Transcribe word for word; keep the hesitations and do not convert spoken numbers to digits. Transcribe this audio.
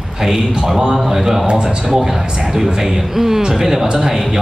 喺台灣我哋都有 office，咁我其實係成日都要飛嘅。嗯除非你話真係有。